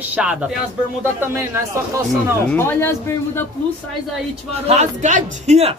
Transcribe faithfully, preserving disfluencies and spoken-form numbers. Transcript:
Fechada. Tem as bermudas também, não é só calça não. Uhum. Olha as bermudas plus size aí, tio Haroldo. Rasgadinha.